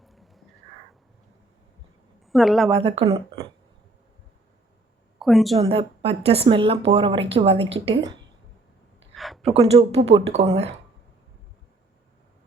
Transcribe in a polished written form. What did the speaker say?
நல்லா வதக்கணும். கொஞ்சம் அந்த பச்சை ஸ்மெல்லாம் போகிற வரைக்கும் வதக்கிட்டு அப்புறம் கொஞ்சம் உப்பு போட்டுக்கோங்க.